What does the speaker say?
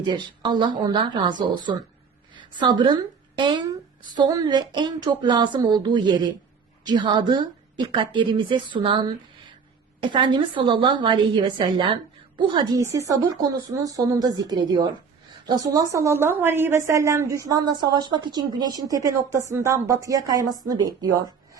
Allah ondan razı olsun. Sabrın en son ve en çok lazım olduğu yeri, cihadı dikkatlerimize sunan Efendimiz sallallahu aleyhi ve sellem bu hadisi sabır konusunun sonunda zikrediyor. Resulullah sallallahu aleyhi ve sellem düşmanla savaşmak için güneşin tepe noktasından batıya kaymasını bekliyor.